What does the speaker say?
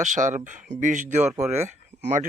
আর বিষ দেওয়ার পরে মাটি।